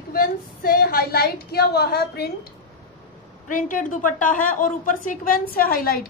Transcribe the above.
Sequence से highlight किया हुआ है, प्रिंटेड दुपट्टा है और ऊपर सीक्वेंस से हाईलाइट।